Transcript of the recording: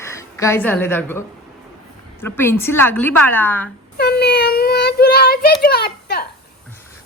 काय झालंय दाखव. तुला पेन्सिल लागली बाळा. मम्मी, तुला असंच वाटतं.